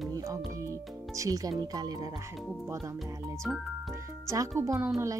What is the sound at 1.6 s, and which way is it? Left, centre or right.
Speech, right.